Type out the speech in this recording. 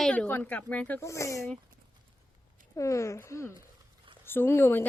ให้ดู ก่อนกลับไงเธอก็ไป อืม อืม สูงอยู่เหมือนกัน